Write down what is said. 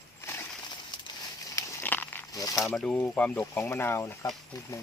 เดี๋ยวพามาดูความดกของมะนาวนะครับนิดนึง